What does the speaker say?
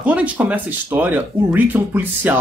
Quando a gente começa a história, o Rick é um policial.